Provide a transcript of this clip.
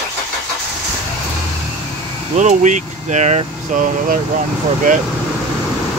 A little weak there, so I'll let it run for a bit.